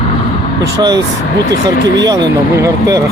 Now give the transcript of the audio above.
Пишаюсь бути харків'янином, Ігор Терехов.